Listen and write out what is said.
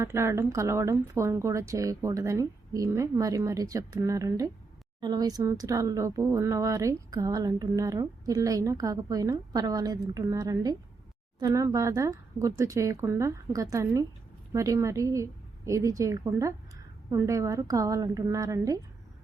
మాట్లాడడం, కలవడం, ఫోన్ కూడా చేయకూడదని ఈమె మరీ మరీ చెప్తున్నారండి. 40 సంవత్సరాల లోపు ఉన్నవారే కావాలంటున్నారు. పెళ్ళైనా కాకపోయినా పర్వాలేదంటున్నారండి. తన బాధ గుర్తు చేయకుండా, గతాన్ని మరీ మరీ ఇది చేయకుండా ఉండేవారు కావాలంటున్నారండి.